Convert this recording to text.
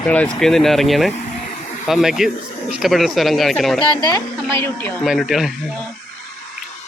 ഞങ്ങൾ ഐസ്ക്രീം തന്നെ ഇറങ്ങിയാണ്. അമ്മയ്ക്ക് ഇഷ്ടപ്പെട്ട ഒരു സ്ഥലം കാണിക്കണം അവിടെ. അമ്മായി കുട്ടിയോ? അമ്മേന്റെ കുട്ടികളെ.